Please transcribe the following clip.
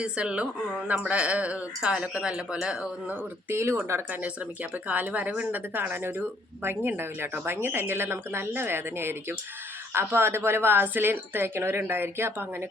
സീസണിലും നമ്മുടെ കാലൊക്കെ നല്ലപോലെ ഒന്ന് വൃത്തിയിൽ കൊണ്ടു നടക്കാനായി ശ്രമിക്കുക. അപ്പോൾ കാല് വരവുണ്ടത് കാണാനൊരു ഭംഗി ഉണ്ടാവില്ല കേട്ടോ. ഭംഗി തന്നെയല്ല, നമുക്ക് നല്ല വേദനയായിരിക്കും. അപ്പോൾ അതുപോലെ വാസലിൻ തേക്കണവരുണ്ടായിരിക്കും. അപ്പോൾ അങ്ങനെ.